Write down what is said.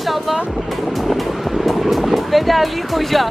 İnşallah. Bedelli koca.